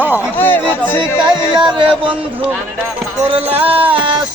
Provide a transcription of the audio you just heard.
শিখাইলা রে বন্ধু করলা।